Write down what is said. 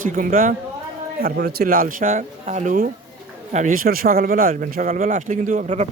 কুমড়া, তারপর হচ্ছে লাল শাক, আলু। আর বিশেষ করে সকালবেলা আসবেন, সকালবেলা আসলে কিন্তু আপনারা।